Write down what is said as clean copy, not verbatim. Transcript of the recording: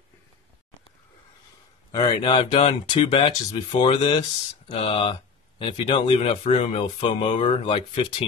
Alright, now I've done two batches before this, and if you don't leave enough room, it'll foam over like 15